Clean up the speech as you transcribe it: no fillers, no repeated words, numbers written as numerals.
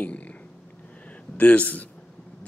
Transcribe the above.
This.